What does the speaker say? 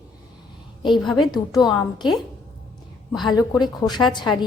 এইভাবে দুটো আমকে ভালো করে খোসা ছাড়িয়ে।